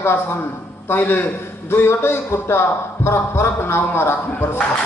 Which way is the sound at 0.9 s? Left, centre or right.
Left.